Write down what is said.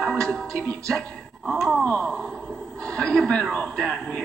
I was a TV executive. Oh, you're better off down here.